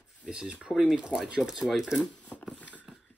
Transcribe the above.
This is probably going to be quite a job to open.